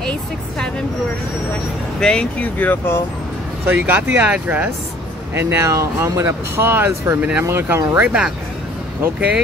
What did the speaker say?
867 Bloor Street West. Thank you, beautiful. So you got the address, and now I'm gonna pause for a minute. I'm gonna come right back, okay?